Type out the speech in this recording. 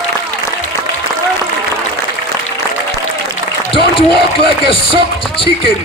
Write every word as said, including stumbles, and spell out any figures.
Don't walk like a soaked chicken.